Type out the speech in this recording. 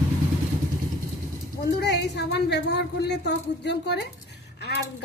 বন্ধুরা, এই সাবান ব্যবহার করলে ত্বক উজ্জ্বল করে আর।